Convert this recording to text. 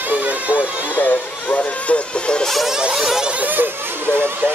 King in fourth, Tebow running fifth, Dakota Fenn, that's your battle for fifth, Tebow and Fenn.